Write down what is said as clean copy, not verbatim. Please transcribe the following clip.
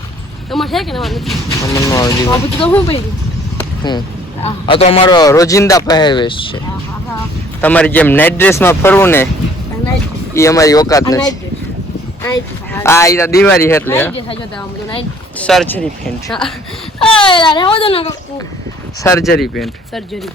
તમારે છે કે નથી? અમર નો આવે દિવાળી. આ બધું તો હું પહેર્યું? આ તો અમારો રોજિંદા પહેરવેશ છે. તમારી જેમ નાઇટ ડ્રેસમાં ફરવું ને એ અમારી ઓકાત નથી. આ ઈ તો દિવાળી એટલે surgery pant. Surgery pant. Surgery.